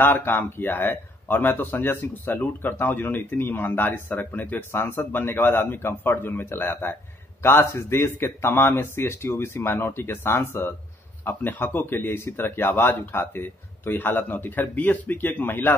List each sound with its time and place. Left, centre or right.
0.0 s speech: left